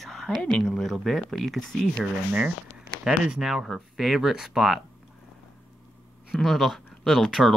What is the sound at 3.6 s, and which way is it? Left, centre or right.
Speech, centre.